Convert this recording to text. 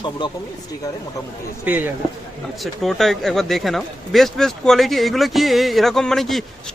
সব রকমই স্টিকারে মোটামুটি এসে পেয়ে যাবে। আচ্ছা, টোটা একবার দেখে নাও, best best quality. এগুলো কি এরকম মানে কি?